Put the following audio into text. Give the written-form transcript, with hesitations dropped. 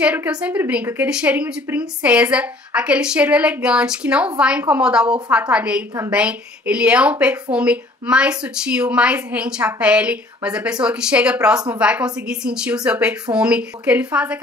Cheiro que eu sempre brinco, aquele cheirinho de princesa, aquele cheiro elegante que não vai incomodar o olfato alheio também. Ele é um perfume mais sutil, mais rente à pele, mas a pessoa que chega próximo vai conseguir sentir o seu perfume, porque ele faz aquela